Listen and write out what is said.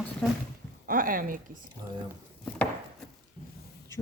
АМ якийсь. АМ.